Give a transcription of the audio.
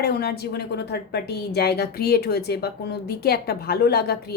ওনার জীবনে কোনো third party জায়গা ক্রিয়েট হয়েছে বা কোনো দিকে একটা ভালো লাগা ক্রিয়েট।